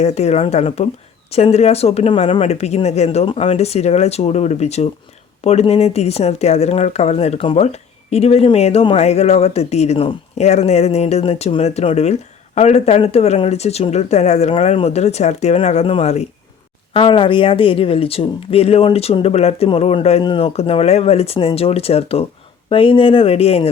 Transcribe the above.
ദേഹത്തെ ഇളം തണുപ്പും ചന്ദ്രികാ സോപ്പിന്റെ മണം അടുപ്പിക്കുന്ന ഗന്ധവും അവന്റെ സിരകളെ ചൂടുപിടിപ്പിച്ചു. പൊടുന്നിനെ തിരിച്ചു നിർത്തി അധരങ്ങൾ കവർന്നെടുക്കുമ്പോൾ ഇരുവരും ഏതോ മായകലോകത്തെത്തിയിരുന്നു. ഏറെ നേരം നീണ്ടുനിന്ന ചുംബനത്തിനൊടുവിൽ അവളുടെ തണുത്ത് വിറങ്ങലിച്ച ചുണ്ടിൽ തന്റെ അധരങ്ങളാൽ മുദ്ര ചാർത്തിയവൻ അകന്നു മാറി. അവൾ അറിയാതെ എരി വലിച്ചു. വിരലുകൊണ്ട് ചുണ്ട് പിളർത്തി മുറിവുണ്ടോ എന്ന് നോക്കുന്നവളെ വലിച്ച് നെഞ്ചോട് ചേർത്തു. വൈകുന്നേരം റെഡിയായി.